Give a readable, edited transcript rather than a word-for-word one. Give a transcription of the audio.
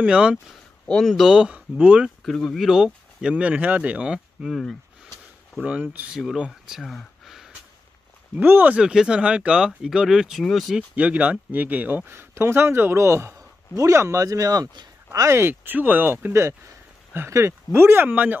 면 온도, 물, 그리고 위로 옆면을 해야 돼요. 그런 식으로. 자, 무엇을 개선할까? 이거를 중요시 여기란 얘기예요. 통상적으로 물이 안 맞으면 아예 죽어요. 근데 그래, 물이 안 맞냐?